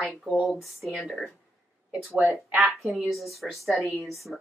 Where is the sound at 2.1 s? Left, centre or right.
Right.